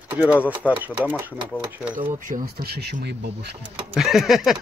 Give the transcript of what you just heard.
В 3 раза старше, да, машина получается? Да вообще, она старше еще моей бабушки.